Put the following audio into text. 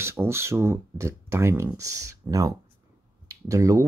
Also the timings. Now, the low